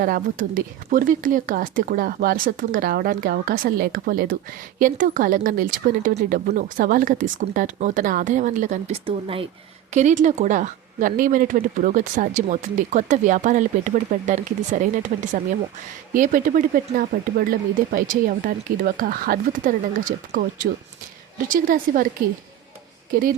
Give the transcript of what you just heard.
రాబోతుంది. పూర్వీకుల యొక్క ఆస్తి కూడా వారసత్వంగా రావడానికి అవకాశాలు లేకపోలేదు. ఎంతో కాలంగా నిలిచిపోయినటువంటి డబ్బును సవాలుగా తీసుకుంటారు. నూతన ఆదాయ వనరులు కనిపిస్తూ ఉన్నాయి. కెరీర్లో కూడా గణనీయమైనటువంటి పురోగతి సాధ్యమవుతుంది. కొత్త వ్యాపారాలు పెట్టుబడి పెట్టడానికి ఇది సరైనటువంటి సమయము. ఏ పెట్టుబడి పెట్టినా పెట్టుబడుల మీదే పైచేయి అవడానికి ఇది ఒక అద్భుత తరుణంగా చెప్పుకోవచ్చు. వృశ్చిక రాశి వారికి కెరీర్.